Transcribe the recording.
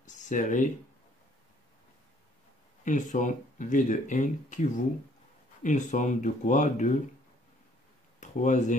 Série une somme V de n qui vaut une somme de quoi? De 3.